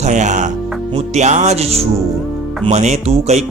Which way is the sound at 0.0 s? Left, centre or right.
Right.